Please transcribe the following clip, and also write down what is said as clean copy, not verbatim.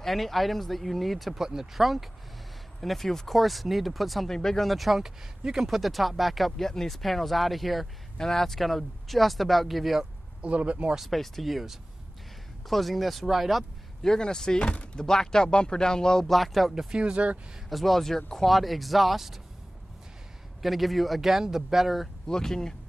Any items that you need to put in the trunk. And if you, of course, need to put something bigger in the trunk, you can put the top back up, getting these panels out of here, and that's going to just about give you a little bit more space to use. Closing this right up, you're going to see the blacked out bumper down low, blacked out diffuser, as well as your quad exhaust. Going to give you, again, the better looking